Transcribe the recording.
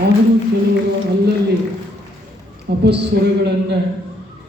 ಆದರೂ ಕೆಲವರು ಅಲ್ಲಲ್ಲಿ ಅಪಸ್ವರಗಳನ್ನು.